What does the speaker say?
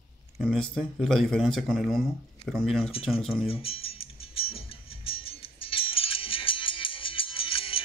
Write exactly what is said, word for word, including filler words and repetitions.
En este es la diferencia con el uno, pero miren, escuchen el sonido.